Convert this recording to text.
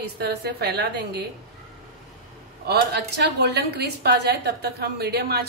इस तरह से फैला देंगे और अच्छा गोल्डन क्रिस्प आ जाए तब तक हम मीडियम आंच।